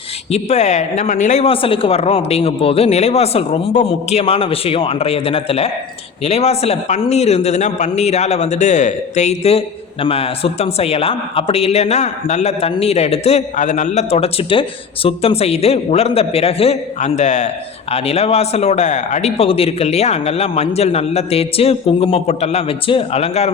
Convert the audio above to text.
இப்போ நம்ம நிலைவாசலுக்கு வர்றோம் அப்படிங்கும் போது நிலைவாசல் ரொம்ப முக்கியமான விஷயம். அன்றைய தினத்தில் நிலைவாசலை பன்னீர் இருந்ததுன்னா பன்னீரால் வந்துட்டு தேய்த்து நம்ம சுத்தம் செய்யலாம். அப்படி இல்லைன்னா நல்ல தண்ணீரை எடுத்து அதை நல்லா தொடச்சிட்டு சுத்தம் செய்து உலர்ந்த பிறகு அந்த நிலவாசலோட அடிப்பகுதி இருக்கு இல்லையா, அங்கெல்லாம் மஞ்சள் நல்லா தேய்ச்சி குங்கும பொட்டெல்லாம் வச்சு அலங்காரம்.